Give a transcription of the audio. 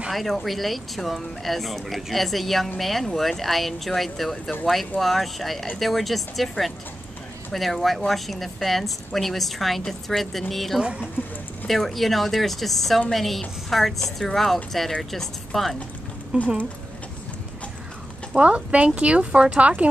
I don't relate to him as a young man would. I enjoyed the whitewash. They were just different when they were whitewashing the fence, when he was trying to thread the needle. There were, you know, there's just so many parts throughout that are just fun. Mm-hmm. Well, thank you for talking.